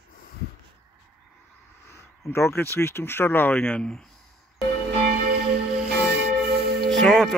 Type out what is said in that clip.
Und da geht's Richtung Stadtlauringen. So, da.